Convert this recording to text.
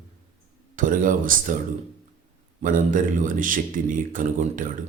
త్వరగా వస్తాడు, మనందరిలో అని శక్తిని కనుగొంటాడు.